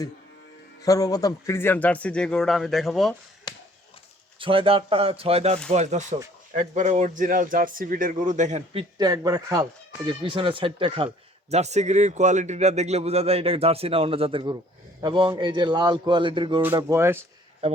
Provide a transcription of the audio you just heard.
সর্বপ্রথম Friesian jersey যে গরুটা আমি দেখাবো, 6 দাঁত বয়স দর্শক, একবারে অরিজিনাল জার্সি বিটের গরু। দেখেন পিঠটা একবারে খাল, এই যে পিছনের সাইডটা খাল। জার্সি গরুর কোয়ালিটিটা দেখলে বোঝা যায় এটা জার্সি না অন্য জাতের গরু। এবং এই যে লাল কোয়ালিটির গরুটা বয়স।